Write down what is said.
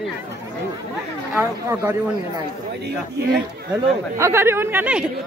Agari ongane.